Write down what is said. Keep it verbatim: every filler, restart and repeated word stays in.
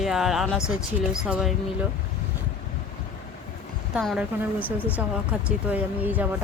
আর আনাসও ছিল, সবাই মিলে। তো আমরা এখানে বসে বসে চা খাচ্ছি। তো আমি এই জামাটা।